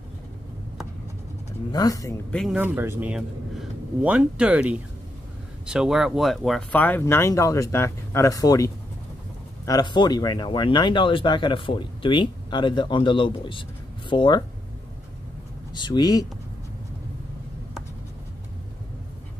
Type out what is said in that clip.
Nothing. Big numbers, man. 130. So we're at what? We're at $5, $9 back out of 40. Out of 40 right now. We're at $9 back out of 40. 3 out of the on the low boys. 4. Sweet.